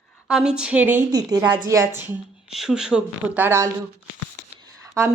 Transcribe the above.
আমি ছেড়েই দিতে রাজি আছি সুসভ্যতার আলো। আমি।